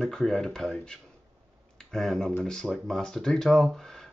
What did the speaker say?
To create a page, and I'm going to select master detail.